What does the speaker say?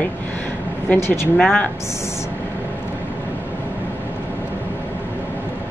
Vintage maps.